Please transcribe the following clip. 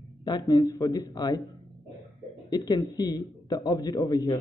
That means for this eye, it can see the object over here.